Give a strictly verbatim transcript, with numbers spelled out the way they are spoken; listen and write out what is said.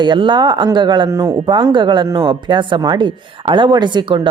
ಎಲ್ಲ ಅಂಗಗಳನ್ನು, ಉಪಾಂಗಗಳನ್ನು ಅಭ್ಯಾಸ ಮಾಡಿ ಅಳವಡಿಸಿಕೊಂಡ.